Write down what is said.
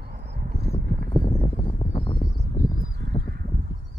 (no speech)